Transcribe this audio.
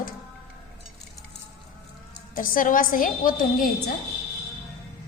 तर सर्व असं हे ओतून घ्यायचं.